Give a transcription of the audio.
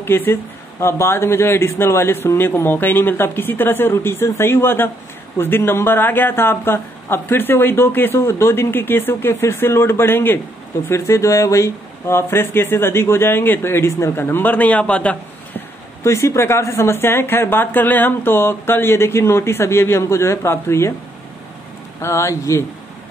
Cases बाद में जो है एडिशनल वाले सुनने को मौका ही नहीं मिलता। अब किसी तरह से रोटेशन सही हुआ था, उस दिन नंबर आ गया था आपका, अब फिर से वही दो दिन के केसों के फिर से लोड बढ़ेंगे तो फिर से जो है वही फ्रेश केसेस अधिक हो जाएंगे, तो एडिशनल का नंबर नहीं आ पाता। तो इसी प्रकार से समस्याएं। खैर बात कर लें हम तो कल ये देखिए नोटिस अभी अभी हमको जो है प्राप्त हुई है ये।